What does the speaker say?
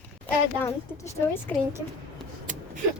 Да, тут поштові скриньки.